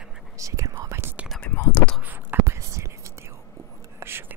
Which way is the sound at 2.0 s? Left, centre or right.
Right.